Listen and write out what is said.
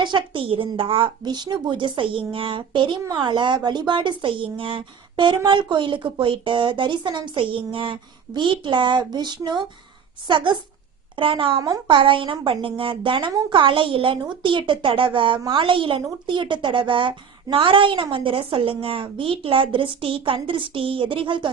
சக்தி இருந்தா விஷ்ணு பூஜை செய்யுங்க, பெருமாளை வழிபாடு செய்யுங்க, பெருமாள் கோயிலுக்கு போயிட்டு தரிசனம் செய்யுங்க. வீட்டில் விஷ்ணு சகஸ்ரநாமம் பாராயணம் பண்ணுங்க. தினமும் காலையில 108 தடவை, மாலையில 108 தடவை நாராயண மந்திரம் சொல்லுங்க. வீட்டில் திருஷ்டி, கண் திருஷ்டி, எதிரிகள்.